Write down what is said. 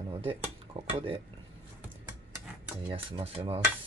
ので、ここで休ませます。